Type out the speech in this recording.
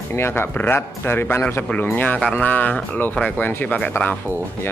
Ini agak berat dari panel sebelumnya karena low frekuensi pakai trafo ya.